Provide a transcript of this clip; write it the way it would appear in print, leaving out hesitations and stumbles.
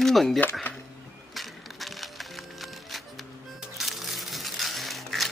嫩点。